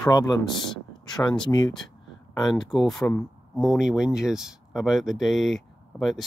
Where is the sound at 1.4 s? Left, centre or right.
Centre.